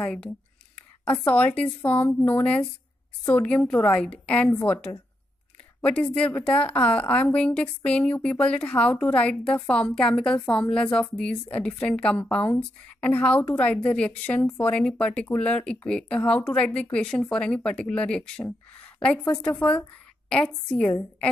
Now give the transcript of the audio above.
A salt is formed known as sodium chloride and water. What is there, beta? I am going to explain you people that how to write the chemical formulas of these different compounds and how to write the reaction for any particular how to write the equation for any particular reaction. Like first of all, HCl.